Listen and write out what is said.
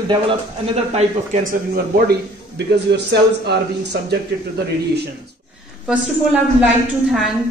Develop another type of cancer in your body because your cells are being subjected to the radiation. First of all, I would like to thank